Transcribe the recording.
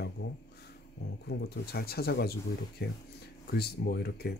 하고 그런 것들을 잘 찾아가지고 이렇게 글 뭐 이렇게.